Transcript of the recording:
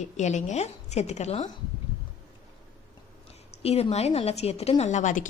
இலைங்க சேர்த்துக்கலாம். இது மாதிரி நல்லா சேர்த்துட்டு நல்லா வதக்கி.